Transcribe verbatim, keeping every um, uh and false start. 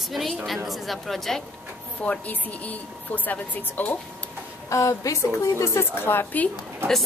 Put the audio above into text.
And this is our project for E C E four seven six zero. Uh, basically, this is Clappy. This